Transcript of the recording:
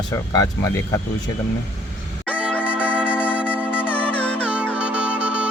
પાછળ કાચમાં દેખાતું છે તમને.